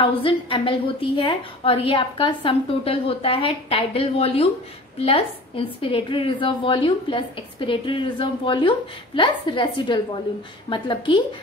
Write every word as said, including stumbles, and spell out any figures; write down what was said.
Thousand M L होती है और ये आपका सम टोटल होता है tidal volume plus inspiratory reserve volume plus expiratory reserve volume plus residual volume। मतलब कि।